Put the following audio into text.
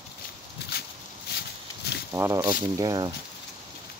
A lot of up and down.